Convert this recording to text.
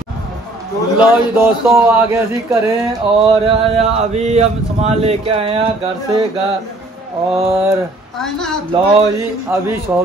लो जी दोस्तों, आ गए ਅਸੀਂ घरे और अभी हम सामान लेके आए हैं घर से और लो जी अभी शॉप।